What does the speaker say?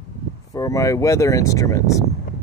for my weather instruments.